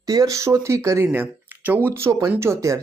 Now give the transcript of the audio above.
1300થી કરીને 1475.